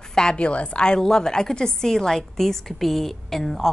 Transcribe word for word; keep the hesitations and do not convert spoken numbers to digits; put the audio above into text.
Fabulous. I love it. I could just see like these could be in all